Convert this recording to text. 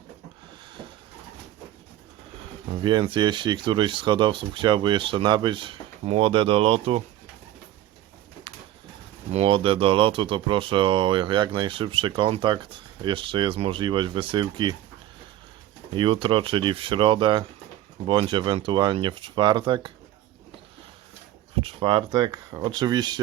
Więc jeśli któryś z hodowców chciałby jeszcze nabyć młode do lotu, to proszę o jak najszybszy kontakt. Jeszcze jest możliwość wysyłki jutro, czyli w środę, bądź ewentualnie w czwartek. W czwartek. Oczywiście.